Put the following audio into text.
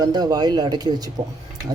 வந்தால் வாயில் அடக்கி வச்சுப்போம்.